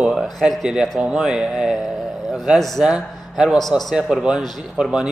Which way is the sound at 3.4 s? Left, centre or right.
Centre.